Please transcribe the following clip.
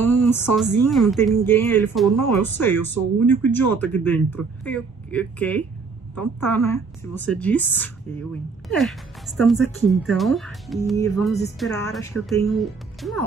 Sozinho, não tem ninguém. Aí ele falou, não, eu sei, eu sou o único idiota aqui dentro. Eu, ok, então tá, né? Se você diz, eu, hein? É, estamos aqui então e vamos esperar, acho que eu tenho uma